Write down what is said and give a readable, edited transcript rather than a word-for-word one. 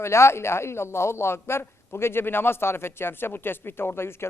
Ve la ilahe illallah, Allahu ekber. Bu gece bir namaz tarif edeceğim size. Bu tesbih de orada 100 kere.